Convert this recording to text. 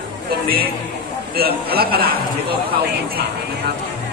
ตรงนี้เดือนกรกฎาคมนี้ก็เข้าพรรษานะครับ